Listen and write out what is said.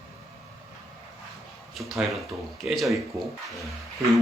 이쪽 타일은 또 깨져 있고, 그리고.